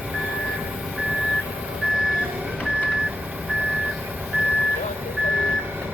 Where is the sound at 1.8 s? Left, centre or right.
Centre.